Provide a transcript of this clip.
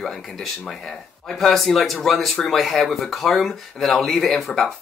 And condition my hair. I personally like to run this through my hair with a comb, and then I'll leave it in for about